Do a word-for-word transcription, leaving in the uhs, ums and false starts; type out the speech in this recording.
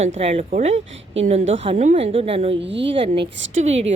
ಮಂತ್ರ ಹೇಳ್ಕೊಳ್ಳಿ. ಇನ್ನೊಂದು ಹನುಮಂದು ನಾನು ಈಗ ನೆಕ್ಸ್ಟ್ ವಿಡಿಯೋ.